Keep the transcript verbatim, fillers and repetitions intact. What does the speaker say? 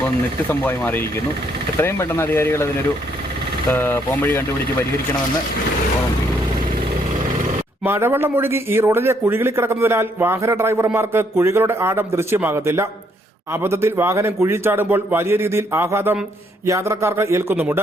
നിത്യസംഭവമായി മാറിയിരിക്കുന്നു. എത്രയും പെട്ടെന്ന് അധികാരികൾ അതിനൊരു ആ, പോംവഴി കണ്ടുപിടിച്ച് പരിഹരിക്കണമെന്ന് ഓർമ്മിപ്പിക്കുന്നു. മഴവെള്ളം ഒഴുകി ഈ റോഡിലെ കുഴികളിൽ കിടക്കുന്നതിനാൽ വാഹന ഡ്രൈവർമാർക്ക് കുഴികളുടെ ആഴം ദൃശ്യമാകത്തില്ല. അബദ്ധത്തിൽ വാഹനം കുഴിയിൽ ചാടുമ്പോൾ വലിയ രീതിയിൽ ആഘാതം യാത്രക്കാർക്ക് ഏൽക്കുന്നുമുണ്ട്.